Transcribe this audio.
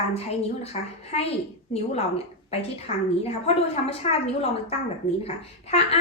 การใช้นิ้วนะคะ ให้นิ้วเราเนี่ยไปที่ทางนี้นะคะ เพราะโดยธรรมชาตินิ้วเรามันตั้งแบบนี้นะคะ ถ้า